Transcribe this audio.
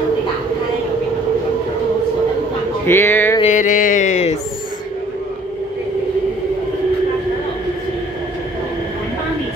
Here it is.